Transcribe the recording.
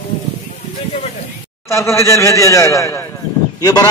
गिरफ्तार करके जेल भेज दिया जाएगा। ये।